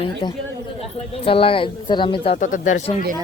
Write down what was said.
इथं. चला तर आम्ही जातो आता दर्शन घेण्यासाठी.